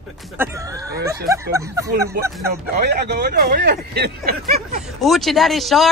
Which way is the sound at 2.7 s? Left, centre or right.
Right.